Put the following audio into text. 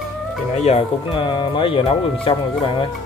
Thì nãy giờ cũng mới vừa nấu gần xong rồi các bạn ơi.